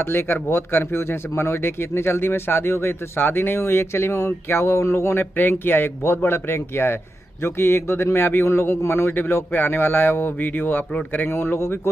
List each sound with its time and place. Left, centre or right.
0.0 s a man's voice: left